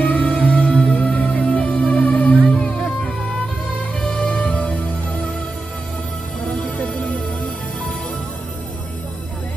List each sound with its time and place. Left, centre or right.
0.1 s music: left
2.4 s music: left
6.4 s music: left